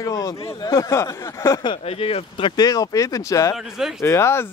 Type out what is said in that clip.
Gewoon. Ik ging trakteren op etentje, hè? Dat gezegd? Ja.